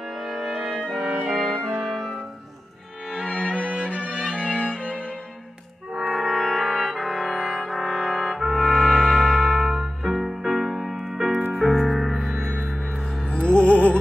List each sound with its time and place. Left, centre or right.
0.2 s music: centre
3.3 s music: left
4.3 s cello: left
5.9 s brass instrument: centre
8.5 s music: centre
13.3 s music: left